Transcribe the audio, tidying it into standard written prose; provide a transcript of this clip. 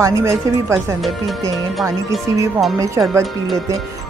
पानी वैसे भी पसंद है, पीते हैं पानी किसी भी फॉर्म में, शरबत पी लेते हैं।